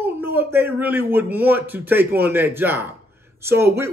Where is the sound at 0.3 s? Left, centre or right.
Centre.